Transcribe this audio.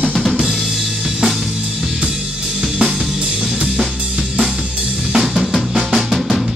(no speech)